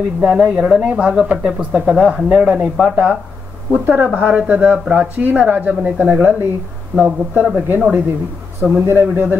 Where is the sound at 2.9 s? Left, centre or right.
Right.